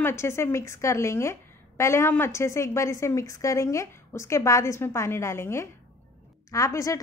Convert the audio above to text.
हम अच्छे से मिक्स कर लेंगे। पहले हम अच्छे से एक बार इसे मिक्स करेंगे, उसके बाद इसमें पानी डालेंगे। आप इसे